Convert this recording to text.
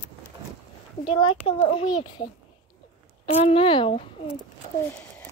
Do you like a little weird thing? Oh no. Cool.